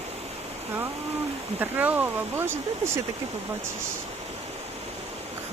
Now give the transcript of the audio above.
А, дрова, боже, де ти ще таке побачиш?